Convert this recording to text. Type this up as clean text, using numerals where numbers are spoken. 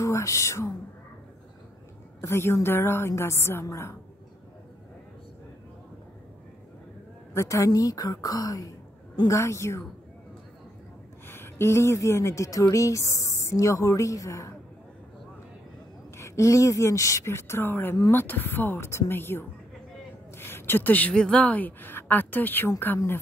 Dua shumë dhe ju nderoj nga zemra. Dhe tani kërkoj nga ju lidhjen e diturisë, njohurive, lidhjen shpirtërore më të fortë me ju, që të zhvilloj atë që unë kam nevojë.